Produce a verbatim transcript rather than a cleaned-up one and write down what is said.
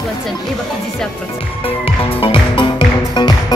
Либо пятьдесят процентов.